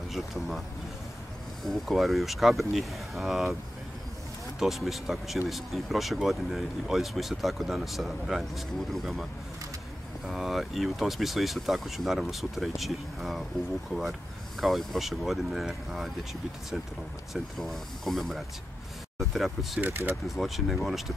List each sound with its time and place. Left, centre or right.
0.1 s speech: centre
1.6 s speech: centre
4.6 s speech: centre
10.2 s speech: centre
14.6 s speech: centre
17.3 s speech: centre
19.8 s speech: right
20.2 s speech: centre